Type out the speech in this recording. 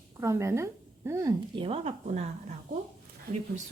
그러면은 얘와 같구나 라고 우리 볼 수.